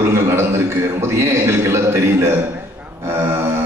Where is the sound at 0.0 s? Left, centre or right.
Right.